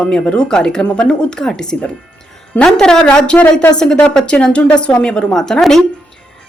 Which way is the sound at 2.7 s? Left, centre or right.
Centre.